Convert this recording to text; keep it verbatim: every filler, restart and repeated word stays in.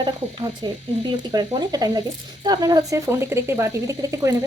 খুব হচ্ছে বিরক্তিকর, অনেকটা টাইম লাগে। তো আপনারা হচ্ছে ফোন দেখতে দেখতে বা টিভি দেখতে দেখতে করে নেবেন।